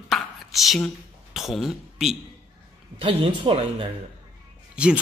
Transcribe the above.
大清铜币。他印错了，应该是。印。